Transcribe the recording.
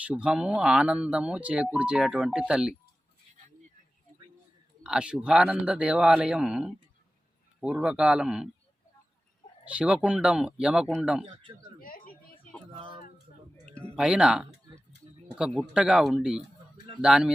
శుభము ఆనందము చేకూర్చేటువంటి తల్లి. ఆ శుభానంద దేవాలయం పూర్వకాలం శివకుండం యమకుండం పైన ఒక గుట్టగా ఉండి దాని మీద.